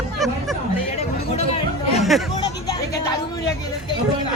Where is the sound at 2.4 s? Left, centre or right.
Centre.